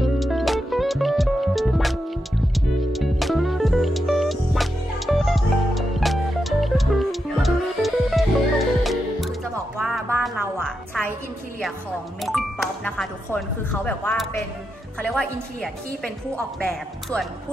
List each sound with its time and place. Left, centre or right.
0.0 s music: centre
12.2 s music: centre
13.8 s a woman's voice: centre